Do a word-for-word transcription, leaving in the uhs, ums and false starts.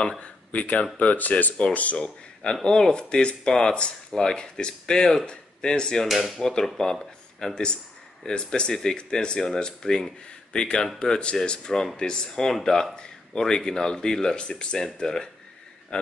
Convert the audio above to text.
We can purchase also. And all of these parts, like this belt, tensioner, water pump and this uh, specific tensioner spring, we can purchase from this Honda original dealership center.